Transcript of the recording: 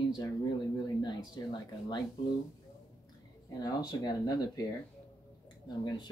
Jeans are really, really nice. They're like a light blue. And I also got another pair I'm going to show.